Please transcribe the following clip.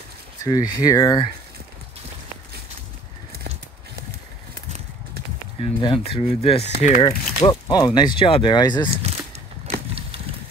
Through here. And then through this here. Whoa, oh, nice job there, Isis.